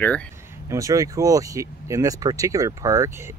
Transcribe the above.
And what's really cool in this particular park